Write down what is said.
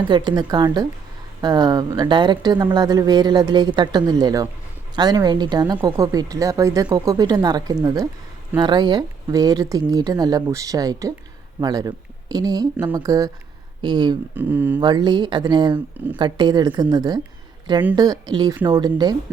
കെട്ടി നിൽക്കാണ്ട് ഡയറക്റ്റ് നമ്മളതിൽ വേരിൽ അതിലേക്ക് തട്ടുന്നില്ലല്ലോ, അതിന് വേണ്ടിയിട്ടാണ് കൊക്കോ പീറ്റിൽ. അപ്പോൾ ഇത് കൊക്കോ പീറ്റ് നിറയ്ക്കുന്നത് നിറയെ വേര് തിങ്ങിയിട്ട് നല്ല ബുഷായിട്ട് വളരും. ഇനി നമുക്ക് ഈ വള്ളി അതിനെ കട്ട് ചെയ്തെടുക്കുന്നത് രണ്ട് ലീഫ് നോഡിന്റെ.